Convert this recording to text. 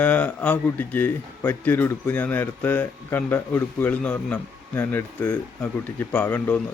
ആ കുട്ടിക്ക് പറ്റിയൊരു ഉടുപ്പ് ഞാൻ നേരത്തെ കണ്ട ഉടുപ്പുകളിൽ നിന്ന് ഒരെണ്ണം ഞാനെടുത്ത് ആ കുട്ടിക്ക് പാകമുണ്ടോയെന്ന്.